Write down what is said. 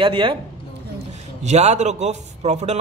क्या दिया है? याद रखो, प्रॉफिट एंड।